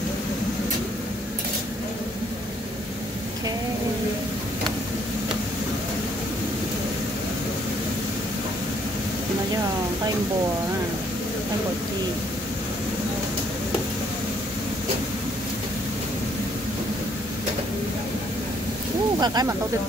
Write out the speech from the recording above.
Ok. Nó cho cái bò, cái bò chi. Cái mà tôi.